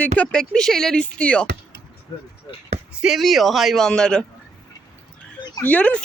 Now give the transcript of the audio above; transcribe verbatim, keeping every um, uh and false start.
Köpek bir şeyler istiyor. Seviyor hayvanları. Yarım.